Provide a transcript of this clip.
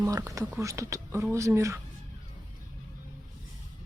Марк також тут розмір.